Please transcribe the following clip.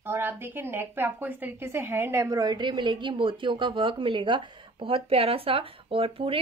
और आप देखिए नेक पे आपको इस तरीके से हैंड एम्ब्रॉयडरी मिलेगी, मोतियों का वर्क मिलेगा, बहुत प्यारा सा। और पूरे